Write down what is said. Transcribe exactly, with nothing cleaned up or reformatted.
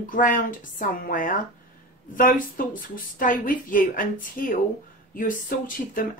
Ground somewhere, those thoughts will stay with you until you have sorted them.